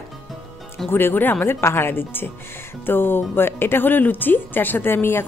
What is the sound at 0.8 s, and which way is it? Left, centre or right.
Speech, left.